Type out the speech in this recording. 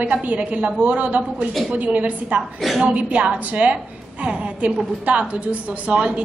Capire che il lavoro dopo quel tipo di università non vi piace, è tempo buttato, giusto? Soldi,